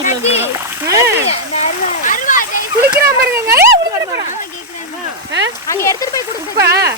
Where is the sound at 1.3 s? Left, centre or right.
Left.